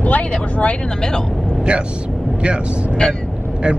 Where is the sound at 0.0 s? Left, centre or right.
Left.